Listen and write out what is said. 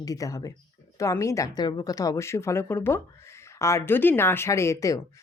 দিতে হবে। তো আমি ডাক্তারবাবুর কথা অবশ্যই ফলো করব। আর যদি না সারে এতেও,